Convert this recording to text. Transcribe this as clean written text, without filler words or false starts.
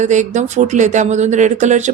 ते एकदम फुटले, त्यामधून रेड कलरचे.